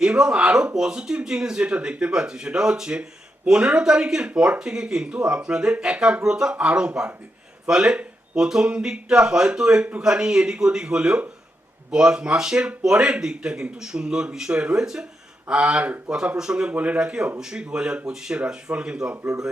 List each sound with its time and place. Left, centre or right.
0.0 s speech: centre
16.7 s speech: right
19.1 s speech: right